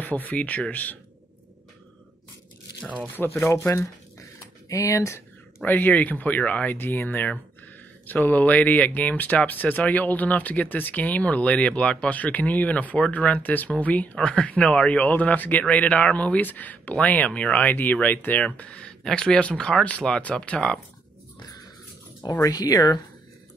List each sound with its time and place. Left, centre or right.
0.0 s speech: left
3.4 s speech: left
5.7 s speech: left
22.4 s speech: left